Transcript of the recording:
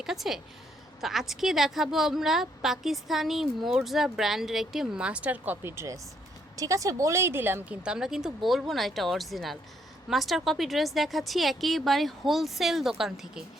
ঠিক আছে? তো আজকে দেখাবো আমরা পাকিস্তানি মোরজা ব্র্যান্ডের একটি master copy dress. ঠিক আছে, বলেই দিলাম, কিন্তু আমরা কিন্তু বলবো না এটা original. Master copy dress দেখাচ্ছি একেবারে হোলসেল দোকান থেকে।